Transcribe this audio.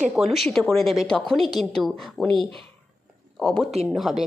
কলুষিত করে দেবে, তখনই কিন্তু উনি অবতীর্ণ হবেন।